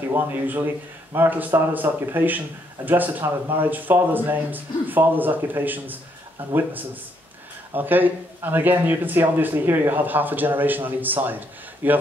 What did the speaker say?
Usually, marital status, occupation, address at time of marriage, father's names, father's occupations, and witnesses. Okay, and again, you can see obviously here you have half a generation on each side. You have